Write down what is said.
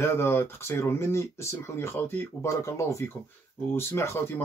هذا تقصير مني، اسمحوني خوتي وبارك الله فيكم. وسمع خوتي.